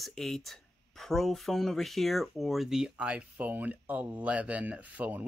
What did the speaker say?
8 Pro phone over here or the iPhone 11 phone.